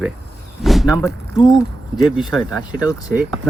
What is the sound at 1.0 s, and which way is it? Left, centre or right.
Speech, centre.